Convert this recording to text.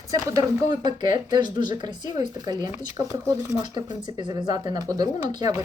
Це подарунковий пакет, теж дуже красивий. Ось така ленточка приходить, можете, в принципі, зав'язати на подарунок. Я